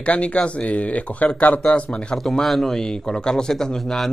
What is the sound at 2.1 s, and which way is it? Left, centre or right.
Speech, centre.